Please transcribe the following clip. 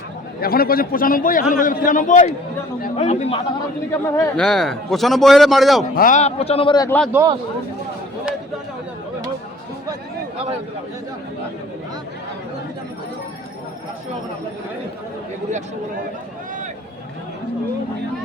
এখনো কত 95, এখনো কত 93। আপনি মাথা খারাপ জিনিস আপনার? হ্যাঁ, 95 হলে মারি দাও। হ্যাঁ, 95 1 লাখ 10। না ভাই, 100 হবে না। এগুলো 100 বলে হবে না।